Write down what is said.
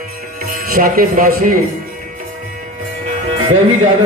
साकेत वासी गैवी।